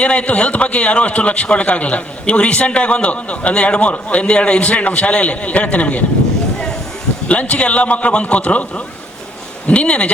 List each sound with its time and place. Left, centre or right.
0.0 s a man's voice: left
7.3 s a man's voice: left